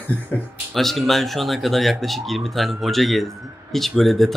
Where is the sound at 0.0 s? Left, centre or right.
Left.